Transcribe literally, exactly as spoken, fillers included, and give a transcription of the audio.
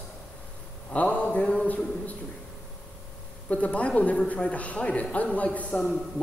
All down through history. But the Bible never tried to hide it, unlike some